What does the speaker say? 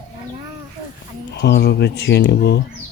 আরও পেঁচিয়ে নেব।